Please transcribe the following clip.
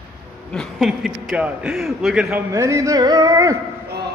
Oh my god, look at how many there are!